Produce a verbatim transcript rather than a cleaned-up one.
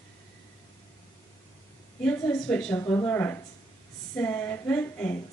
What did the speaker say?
Heel toe switch off on the right. Seven, eight.